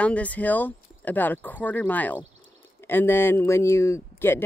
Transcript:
Down this hill about a quarter mile. And then when you get